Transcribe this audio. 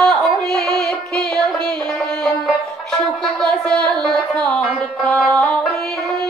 Olib kelgin shu g'azal qori.